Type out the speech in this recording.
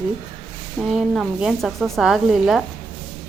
ಏನು ನಮಗೇನು ಸಕ್ಸಸ್ ಆಗಲಿಲ್ಲ.